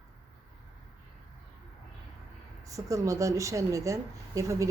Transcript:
Sıkılmadan, üşenmeden yapabilirsiniz.